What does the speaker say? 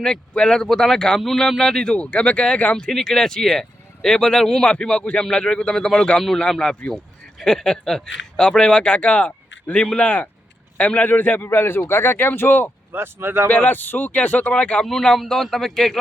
એમને પહેલાં તો પોતાના ગામનું નામ ના દીધું કે અમે કયા ગામથી નીકળ્યા છીએ. એ બદલ હું માફી માગું છું એમના જોડે કે તમે તમારું ગામનું નામ ના આપ્યું. આપણે એવા કાકા લીમના, એમના જોડેથી અભિપ્રાય લઈશું. કાકા, કેમ છો? બસ મજામાં. પહેલાં શું કહેશો, તમારા ગામનું નામ દો ને તમે કેટલા